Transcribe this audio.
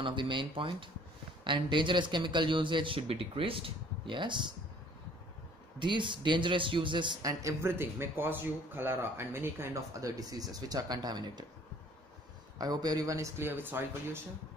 One of the main point. And dangerous chemical usage should be decreased. Yes. These dangerous uses and everything may cause you cholera and many kind of other diseases which are contaminated. I hope everyone is clear with soil pollution.